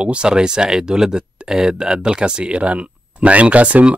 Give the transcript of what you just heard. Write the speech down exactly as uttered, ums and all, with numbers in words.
Ugu sarreysa ee dowladda ee dalkaasi Iiraan, Naciim Qaasim.